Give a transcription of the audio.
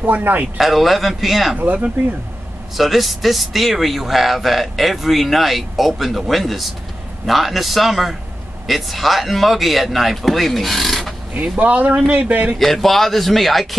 One night. At 11 p.m. 11 p.m. So this theory you have that every night open the windows, not in the summer. It's hot and muggy at night, believe me. Ain't bothering me, baby. It bothers me. I can't.